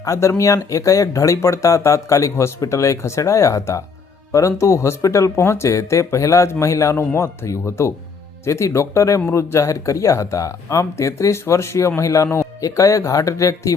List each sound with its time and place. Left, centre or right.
0.0 s speech: left